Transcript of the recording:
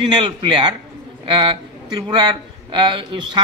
Original player, ত্রিপুরার।